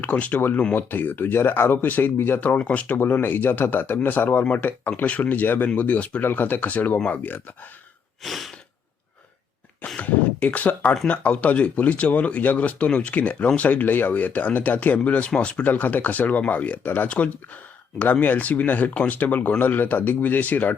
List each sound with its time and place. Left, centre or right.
0.0 s speech: left
2.5 s speech: left
8.2 s breathing: centre
10.0 s speech: left
15.6 s speech: left